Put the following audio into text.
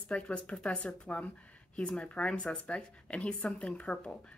Suspect was Professor Plum. He's my prime suspect, and he's something purple.